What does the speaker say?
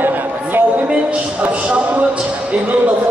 For women of shot put in group.